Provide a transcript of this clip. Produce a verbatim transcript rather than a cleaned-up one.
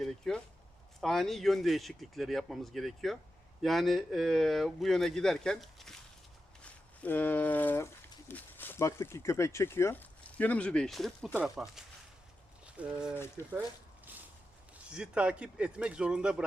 Gerekiyor. Ani yön değişiklikleri yapmamız gerekiyor. Yani e, bu yöne giderken e, baktık ki köpek çekiyor. Yönümüzü değiştirip bu tarafa e, köpeği sizi takip etmek zorunda bırak.